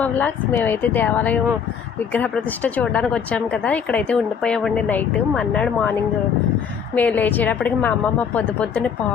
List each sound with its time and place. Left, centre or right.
0.0 s a woman's voice: centre
6.9 s a woman's voice: centre